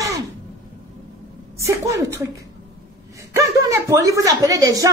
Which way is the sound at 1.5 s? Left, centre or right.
Centre.